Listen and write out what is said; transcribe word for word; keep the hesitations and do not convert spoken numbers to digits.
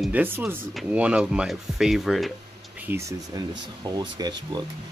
This was one of my favorite pieces in this whole sketchbook.